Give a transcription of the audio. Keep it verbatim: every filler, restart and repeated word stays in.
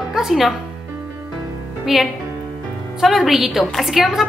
Casi no. Miren, solo es brillito. Así que vamos a